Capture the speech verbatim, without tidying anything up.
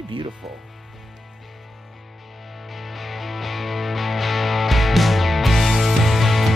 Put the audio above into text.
Beautiful.